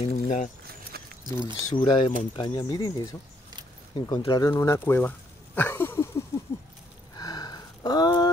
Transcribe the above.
Una dulzura de montaña, miren eso. Encontraron una cueva.